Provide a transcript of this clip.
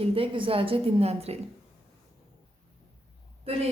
Güzelce dinlendirelim.